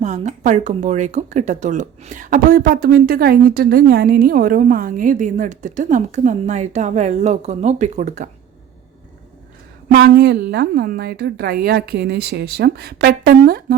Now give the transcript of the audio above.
മാങ്ങ പഴുക്കുമ്പോഴേക്കും കിട്ടത്തുള്ളൂ. അപ്പോൾ ഈ 10 മിനിറ്റ് കഴിഞ്ഞിട്ടുണ്ട്. ഞാനിനി ഓരോ മാങ്ങയും ഇതിൽ നിന്ന് എടുത്തിട്ട് നമുക്ക് നന്നായിട്ട് ആ വെള്ളമൊക്കെ ഒന്ന് ഒപ്പിക്കൊടുക്കാം. മാങ്ങയെല്ലാം നന്നായിട്ട് ഡ്രൈ ആക്കിയതിന് ശേഷം പെട്ടെന്ന്